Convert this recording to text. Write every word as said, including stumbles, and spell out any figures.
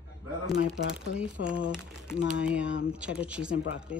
My broccoli for my um, cheddar cheese and broccoli.